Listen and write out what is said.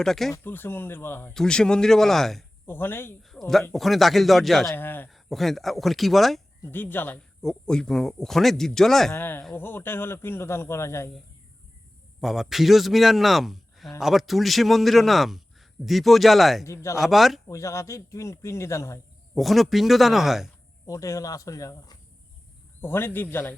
ওটাকে? তুলসী মন্দির বলা হয়। তুলসী মন্দিরে বলা হয়। ওখানেই। ওখানে দাখিল দরজা আছে। জ্বালায়, হ্যাঁ। ওখানে ওখানে কি বলা হয়? দ্বীপ জ্বালায়। ওখানে দ্বীপ জ্বলায়? হ্যাঁ, ওটাই হলো পিণ্ডদান করা যায়। বাবা, ফিরোজ মিনার নাম, হ্যাঁ। আবার তুলসী মন্দিরও নাম, দীপও জ্বালায়, দ্বীপ জ্বালায়। আবার ওই জায়গাতেই পিণ্ডদান হয়। ওখানেও পিণ্ডদানও হয়। ওটাই হলো আসল জায়গা, ওখানে দ্বীপ জ্বালায়।